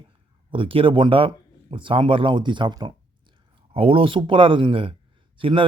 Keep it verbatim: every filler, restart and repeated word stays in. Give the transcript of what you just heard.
ஒரு கீரை போண்டா, ஒரு சாம்பார்லாம் ஊற்றி சாப்பிட்டோம். அவ்வளோ சூப்பராக இருக்குங்க. சின்ன.